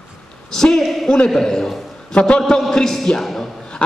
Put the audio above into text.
Se un ebreo fa torto a un cristiano,